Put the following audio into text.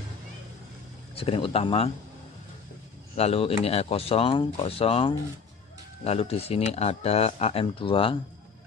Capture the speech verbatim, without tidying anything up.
Screen utama. Lalu ini kosong, kosong. Lalu di sini ada A M dua.